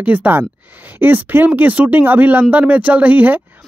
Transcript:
पाकिस्तान। इस फिल्म की शूटिंग अभी लंदन में चल रही है।